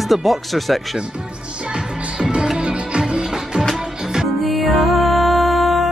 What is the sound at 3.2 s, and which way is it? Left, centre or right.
Music, right.